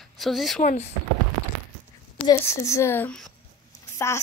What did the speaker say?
So this is a fast.